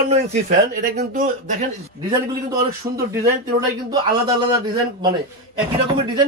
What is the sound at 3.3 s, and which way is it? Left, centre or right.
Speech, centre.